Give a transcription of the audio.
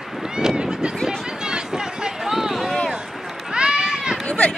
You better.